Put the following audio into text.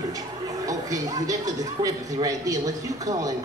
Okay, see, that's a discrepancy right there. What you calling